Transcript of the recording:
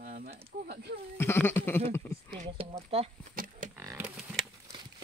Kuha. Tigas ang mata.